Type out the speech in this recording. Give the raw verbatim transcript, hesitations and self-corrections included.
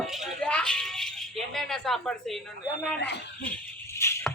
என்னென்ன சாப்பாடு செய்யணும்னு. என்னென்ன?